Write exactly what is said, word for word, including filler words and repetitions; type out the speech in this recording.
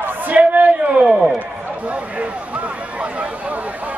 Siemieniu!